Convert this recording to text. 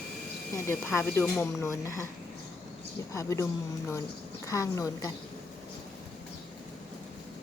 เนี่ยเดี๋ยวพาไปดูมุมนู้นนะคะ เดี๋ยวพาไปดูมุมนู้นข้างนู้นกัน